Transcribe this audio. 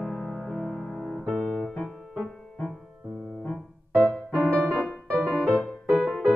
(no speech)